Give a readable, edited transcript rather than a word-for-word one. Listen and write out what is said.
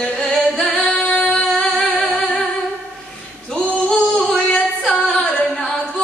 Tu je car na.